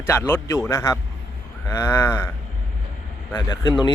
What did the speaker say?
จัดรถอยู่นะครับ เดี๋ยวขึ้นตรงนี้